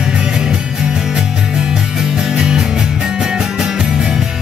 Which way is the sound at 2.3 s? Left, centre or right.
Centre.